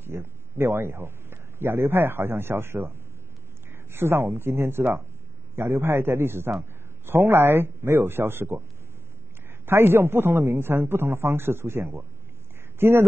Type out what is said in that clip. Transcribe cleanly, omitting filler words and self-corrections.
也灭亡以后，亚流派好像消失了。事实上，我们今天知道，亚流派在历史上从来没有消失过，它一直用不同的名称、不同的方式出现过。今天。